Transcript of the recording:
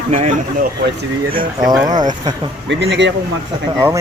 Na awkward si ano. Oo nga. May binigay akong mug sa kanya. Oo, may.